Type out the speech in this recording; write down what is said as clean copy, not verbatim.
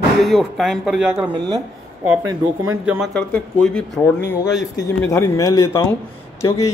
दी गई है उस टाइम पर जाकर मिल लें और अपने डॉक्यूमेंट जमा करते हैं, कोई भी फ्रॉड नहीं होगा, इसकी जिम्मेदारी मैं लेता हूँ। क्योंकि।